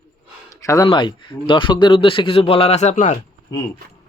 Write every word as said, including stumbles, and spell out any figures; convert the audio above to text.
শাহজাহান ভাই, দর্শকদের উদ্দেশ্যে কিছু বলার আছে আপনার? হুম।